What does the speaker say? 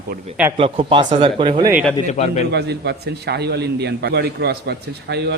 পড়বে। 1,05,000 করে হলে এটা দিতে পারবেন। বাজিল পাচ্ছেন, শাহিওয়াল ইন্ডিয়ান বাড়ি ক্রস পাচ্ছেন, শাহিওয়াল।